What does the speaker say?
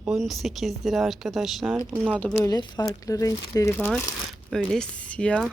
18 lira arkadaşlar. Bunlar da böyle farklı renkleri var. Böyle siyah.